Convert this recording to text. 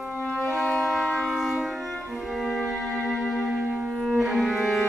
(no speech)